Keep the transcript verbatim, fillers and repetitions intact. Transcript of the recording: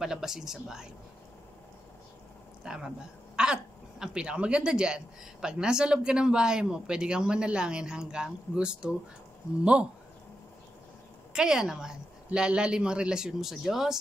Palabasin sa bahay mo. Tama ba? At ang pinakamaganda dyan, pag nasa loob ka ng bahay mo, pwede kang manalangin hanggang gusto mo. Kaya naman, lalalim ang relasyon mo sa Diyos.